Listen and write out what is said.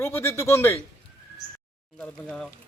రూపుదిద్దుకుంది. సందర్భంగా.